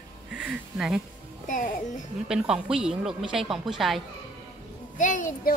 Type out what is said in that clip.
ไหน Den. มันเป็นของผู้หญิงลูกไม่ใช่ของผู้ชาย Den.